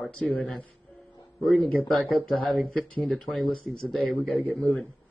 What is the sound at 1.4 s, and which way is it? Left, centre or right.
Speech, centre.